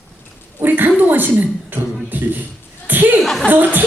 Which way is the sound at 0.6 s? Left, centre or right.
Right.